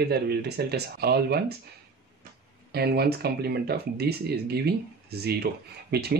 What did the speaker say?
Will result as all ones, and one's complement of this is giving 0, which means